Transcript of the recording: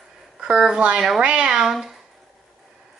Curved line around.